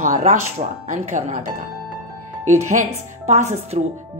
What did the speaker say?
Maharashtra and Karnataka. It hence passes through